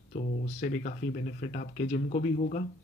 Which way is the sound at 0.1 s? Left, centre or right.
Left.